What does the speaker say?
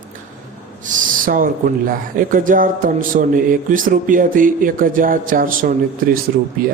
સાવરકુંડલા 1321 રૂપિયાથી 1430 રૂપિયા.